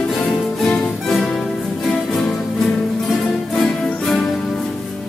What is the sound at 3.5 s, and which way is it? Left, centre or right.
Music, centre.